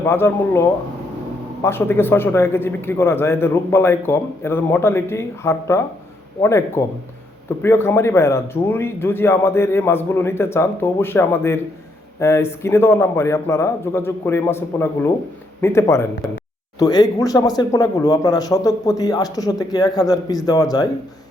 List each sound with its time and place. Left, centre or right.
0.0 s a man's voice: centre